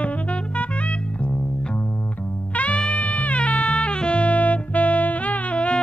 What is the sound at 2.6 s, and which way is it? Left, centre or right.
Music, left.